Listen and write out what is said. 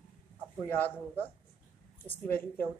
आपको याद होगा इसकी वैल्यू क्या होती।